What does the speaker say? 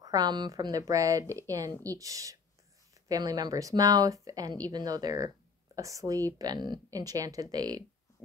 crumb from the bread in each family member's mouth, and even though they're asleep and enchanted, they